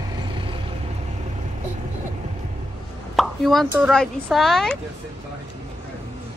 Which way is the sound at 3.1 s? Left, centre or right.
Centre.